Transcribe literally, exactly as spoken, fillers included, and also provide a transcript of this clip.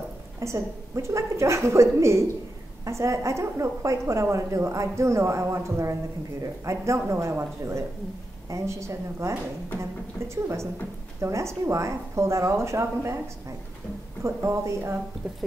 I said, would you like a job with me? I said, I, I don't know quite what I want to do. I do know I want to learn the computer. I don't know what I want to do with it. And she said, no, gladly. And the two of us, and don't ask me why, I pulled out all the shopping bags. I put all the, uh, The